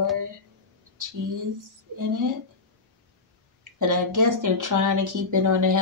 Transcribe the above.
Cheese in it. But I guess they're trying to keep it on the